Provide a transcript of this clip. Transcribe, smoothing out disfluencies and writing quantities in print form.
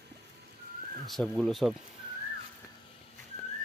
সবগুলো সব।